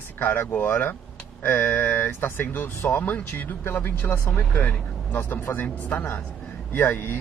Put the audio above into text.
Esse cara agora está sendo só mantido pela ventilação mecânica. Nós estamos fazendo distanásia. E aí,